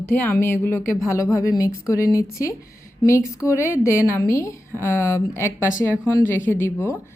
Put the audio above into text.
আমি এগুলোকে ভালোভাবে মিক্স করে নিচ্ছি। মিক্স করে দেন আমি এক পাশে এখন রেখে দিব।